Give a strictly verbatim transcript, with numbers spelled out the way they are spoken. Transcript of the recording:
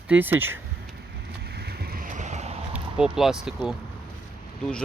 Тисяч. По пластику дуже.